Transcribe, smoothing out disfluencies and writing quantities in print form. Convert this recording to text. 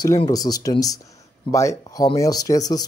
Insulin resistance by homeostasis.